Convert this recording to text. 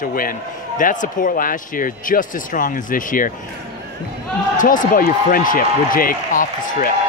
To win. That support last year is just as strong as this year. Tell us about your friendship with Jake off the strip.